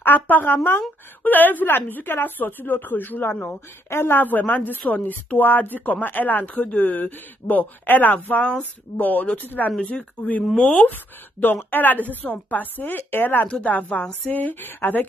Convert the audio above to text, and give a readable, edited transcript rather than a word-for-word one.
Apparemment, vous avez vu la musique qu'elle a sortie l'autre jour là, non? Elle a vraiment dit son histoire, dit comment elle est en train de... Bon, elle avance. Bon, le titre de la musique, Remove. Donc, elle a laissé son passé et elle est en train d'avancer avec.